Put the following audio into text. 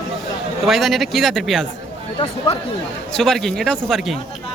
তো ভাইজান, এটা কি জাতের পেঁয়াজ? এটা super king. Super king, এটাও সুপার কিং।